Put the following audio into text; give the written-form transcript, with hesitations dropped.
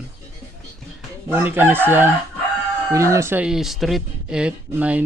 Muni kani siya. Pwede nyo siya i-straight 8, 9.